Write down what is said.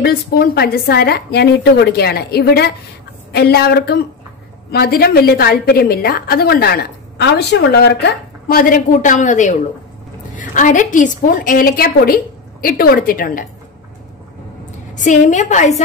Table spoon പഞ്ചസാര ഞാൻ ഇട്ട് കൊടുക്കുകയാണ്. ഇവിടെ എല്ലാവർക്കും മധുരം വലിയ താല്പര്യമില്ല, അതുകൊണ്ടാണ്. ആവശ്യമുള്ളവർക്ക് മധുരം കൂട്ടാവുന്നതേ ഉള്ളൂ. അര ടീസ്പൂൺ ഏലക്കാപ്പൊടി ഇട്ട് കൊടുത്തിട്ടുണ്ട്. സേമിയ പായസം.